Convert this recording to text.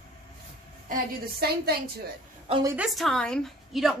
And I do the same thing to it. Only this time, you don't